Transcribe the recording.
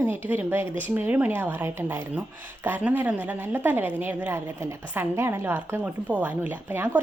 എഴുന്നേറ്റ് വരുമ്പോൾ ഏകദേശം 7 മണി ആവാറായിട്ടുണ്ടായിരുന്നു. കാരണം വേറെ ഒന്നുമല്ല, നല്ല തലവേദനയായിരുന്നു രാവിലെ തന്നെ. അപ്പോൾ സൺഡേ ആണല്ലോ, ആർക്കും എങ്ങോട്ടും പോകാനുമില്ല. അപ്പോൾ ഞാൻ കുറച്ച്